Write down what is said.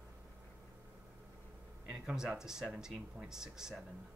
And it comes out to 17.67.